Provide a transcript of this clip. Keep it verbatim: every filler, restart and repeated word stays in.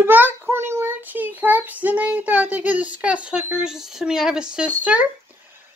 Bought Corningware teacups, and they thought they could discuss hookers to me. I have a sister.